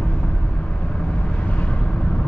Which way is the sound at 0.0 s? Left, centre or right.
Left.